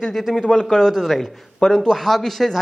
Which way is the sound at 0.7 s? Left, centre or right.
Centre.